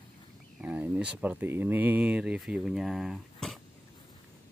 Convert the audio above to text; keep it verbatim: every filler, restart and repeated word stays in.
Nah, ini seperti ini reviewnya.